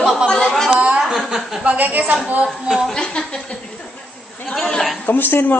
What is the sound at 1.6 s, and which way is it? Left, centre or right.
Speech, right.